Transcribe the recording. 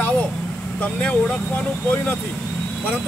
આવો, તમને ઓળખવાનું કોઈ નથી, પરંતુ